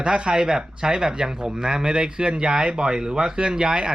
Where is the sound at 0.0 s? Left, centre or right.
Right.